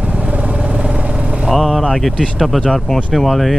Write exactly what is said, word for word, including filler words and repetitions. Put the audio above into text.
और आगे टिस्टा बाज़ार पहुंचने वाले हैं।